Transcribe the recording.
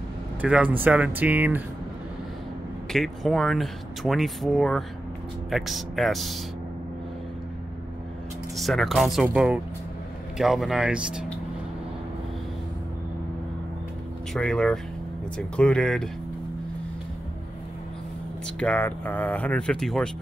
2017 Cape Horn 24 XS. It's a center console boat, galvanized trailer. It's included. It's got 150 horsepower.